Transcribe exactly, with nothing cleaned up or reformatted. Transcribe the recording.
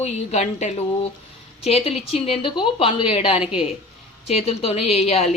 ఈ గంటలు చేతులు ఇచ్చింది ఎందుకు? పనులు చేయడానికే. చేతులతోనే చేయాలి.